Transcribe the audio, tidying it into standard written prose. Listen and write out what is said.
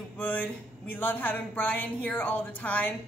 Wood. We love having Brian here all the time.